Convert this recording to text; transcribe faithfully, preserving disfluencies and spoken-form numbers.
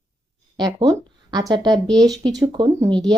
এখন আচারটা বেশ কিছুক্ষণ মিডিয়াম।